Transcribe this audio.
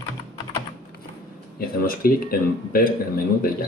Y hacemos clic en ver el menú de Jack.